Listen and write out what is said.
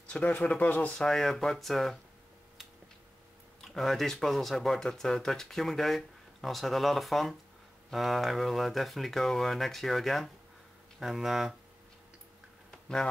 So those were the puzzles I bought. These puzzles I bought at Dutch Cubing Day. I also had a lot of fun. I will definitely go next year again. And now.